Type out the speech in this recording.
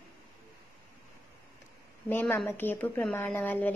මේ මම කියපු ප්‍රමාණවල්.